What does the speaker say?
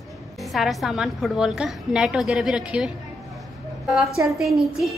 सारा सामान फुटबॉल का, नेट वगैरह भी रखे हुए। तो आप चलते हैं नीचे।